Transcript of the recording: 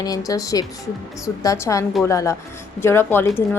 आणि यांचा शेपसुद्धा छान गोल आला. जेवढा पॉलिथिनवर.